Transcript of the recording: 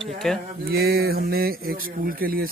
ठीक है। ये हमने एक स्कूल के लिए।